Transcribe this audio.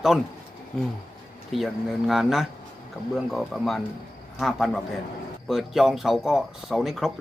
ต้น ที่จะดำเนินงานนะกระเบื้องก็ประมาณ 5,000 กว่าแผ่น เปิดจองเสาก็เสานี้ครบ